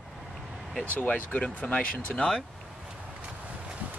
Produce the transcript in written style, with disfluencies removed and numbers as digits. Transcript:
It's always good information to know.